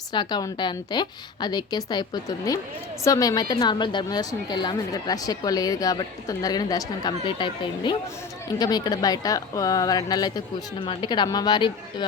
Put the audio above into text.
దాకా ఉంటాయి అంతే, అది ఎక్కేస్తే అయిపోతుంది. సో మేమైతే నార్మల్ ధర్మదర్శనంకి వెళ్ళాము, ఎందుకంటే రష్ ఎక్కువ లేదు కాబట్టి తొందరగానే దర్శనం కంప్లీట్ అయిపోయింది. ఇంకా మేము ఇక్కడ బయట వరండాలో అయితే కూర్చున్నామంటే ఇక్కడ అమ్మవారి.